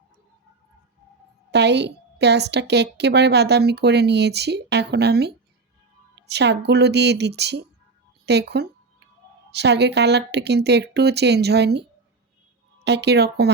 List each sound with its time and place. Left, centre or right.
1.5 s a woman's voice: right